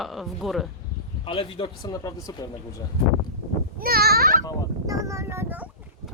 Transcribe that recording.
W góry. Ale widoki są naprawdę super na górze. No. Ma ładne. No, no, no, no.